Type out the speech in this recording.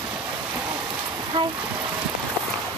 Hi.